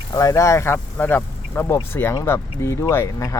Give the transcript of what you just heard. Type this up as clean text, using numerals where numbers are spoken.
อะไรได้ครับ ระดับระบบเสียงแบบดีด้วยนะครับ